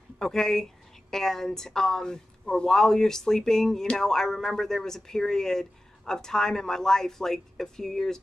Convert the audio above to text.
Okay? And, or while you're sleeping, you know, I remember there was a period of time in my life, like a few years